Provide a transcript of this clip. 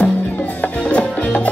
(no speech)